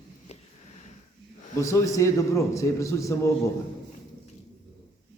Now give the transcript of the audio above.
Бо совість — це є добро, це є присутність самого Бога.